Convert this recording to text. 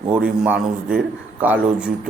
গরিব মানুষদের কালো জুতো।